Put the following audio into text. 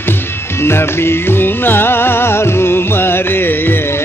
ನಮಿಯು ನಾನು ಮರೆಯೇ.